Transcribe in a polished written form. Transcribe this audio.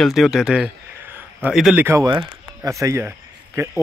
चलते होते थे। इधर लिखा हुआ है, ऐसा ही है कि।